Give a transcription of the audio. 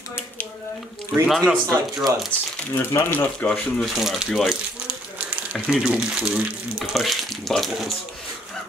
Green tastes like drugs. There's not enough gush in this one. I feel like I need to improve gush levels.